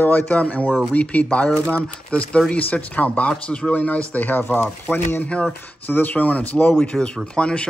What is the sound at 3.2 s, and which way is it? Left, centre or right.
Speech, centre.